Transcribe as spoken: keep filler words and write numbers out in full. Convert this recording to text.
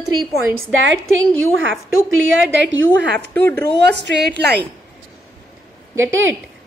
Three points. That thing you have to clear, that you have to draw a straight line. Get it?